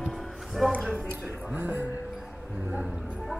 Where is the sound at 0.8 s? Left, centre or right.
Centre.